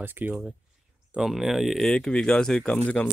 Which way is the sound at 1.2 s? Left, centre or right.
Centre.